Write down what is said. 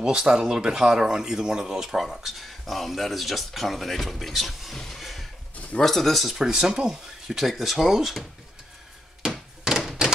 We'll start a little bit hotter on either one of those products. That is just kind of the nature of the beast. The rest of this is pretty simple. You take this hose,